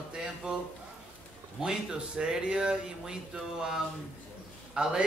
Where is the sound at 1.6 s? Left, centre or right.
Centre.